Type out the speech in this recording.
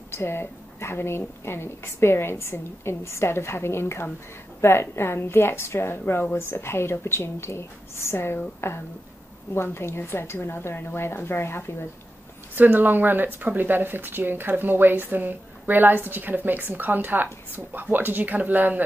To have an experience instead of having income. But the extra role was a paid opportunity, so one thing has led to another in a way that I'm very happy with. So in the long run, it's probably benefited you in kind of more ways than realised. Did you kind of make some contacts? What did you kind of learn?